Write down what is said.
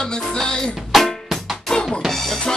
Me say, boom.